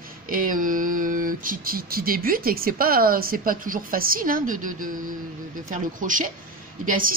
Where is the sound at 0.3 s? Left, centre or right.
Right.